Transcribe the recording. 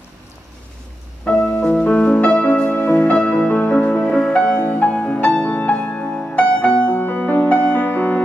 (no speech)